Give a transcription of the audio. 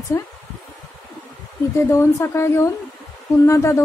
इथे 2 साखळ्या घेऊन पुन्हा त्या